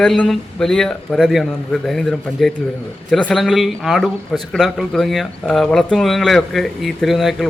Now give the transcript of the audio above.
അതിൽ നിന്നും വലിയ പരാതിയാണ് നമുക്ക് ദൈനംദിനം പഞ്ചായത്തിൽ വരുന്നത്. ചില സ്ഥലങ്ങളിൽ ആട്, പശുക്കിടാക്കൾ തുടങ്ങിയ വളർത്തുമൃഗങ്ങളെയൊക്കെ ഈ തെരുവുനായ്ക്കൾ